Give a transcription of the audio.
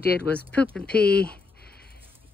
Did was poop and pee.